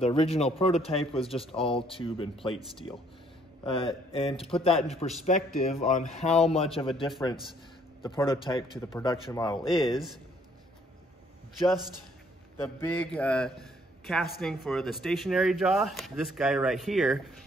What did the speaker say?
The original prototype was just all tube and plate steel. And to put that into perspective on how much of a difference the prototype to the production model is, just the big casting for the stationary jaw, this guy right here,